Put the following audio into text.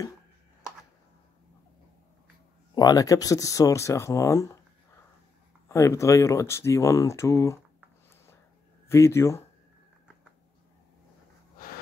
وعلى كبسة ال source يا اخوان هاي بتغيروا HD 1 2 فيديو.